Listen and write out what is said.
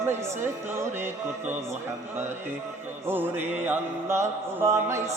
বানাইছে তোরে কত মোহাব্বতে, ওরে আল্লাহ বানাইছে।